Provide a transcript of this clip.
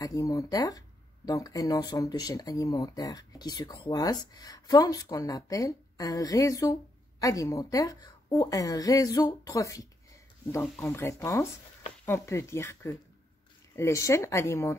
Alimentaires, donc un ensemble de chaînes alimentaires qui se croisent, forment ce qu'on appelle un réseau alimentaire ou un réseau trophique. Donc, comme réponse, on peut dire que les chaînes alimentaires.